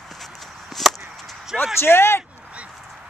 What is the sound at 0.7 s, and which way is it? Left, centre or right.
Chop, centre.